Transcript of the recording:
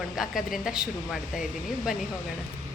ಒಣಗಾಕೋದ್ರಿಂದ ಶುರು ಮಾಡ್ತಾ ಇದ್ದೀನಿ. ಬನ್ನಿ ಹೋಗೋಣ.